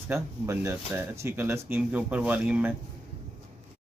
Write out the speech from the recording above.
इसका बन जाता है। अच्छी कलर स्कीम के ऊपर वॉल्यूम में।